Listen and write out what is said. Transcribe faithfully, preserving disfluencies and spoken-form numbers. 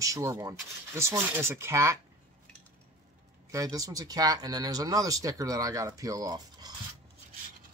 Sure one. This one is a cat. Okay, this one's a cat, and then there's another sticker that I gotta peel off.